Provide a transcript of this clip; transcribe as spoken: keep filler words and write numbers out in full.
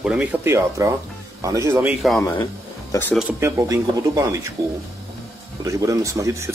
Budeme míchat ty játra a než je zamícháme, tak si roztopíme plotínku pod tu pánvičku, protože budeme smažit.